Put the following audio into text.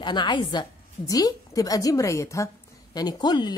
أنا عايزه دي تبقى دي مرايتها، يعني كل.